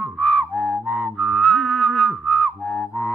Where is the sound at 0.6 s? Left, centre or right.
Centre.